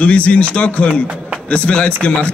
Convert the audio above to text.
So wie sie in Stockholm es bereits gemacht.